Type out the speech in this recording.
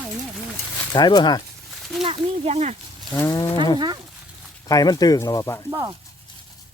อยเนี่ยนี่ ใช้บ่ฮะ นี่นะมีเพียงฮะ อ่า ฮะ ไข่มันตึงแล้วว่ะปะ บ่